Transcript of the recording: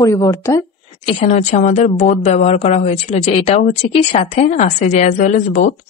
পরিবর্তে এখানে হচ্ছে আমাদের বোথ ব্যবহার করা হয়েছিল, যে এটাও হচ্ছে কি সাথে আছে, যে as well as both.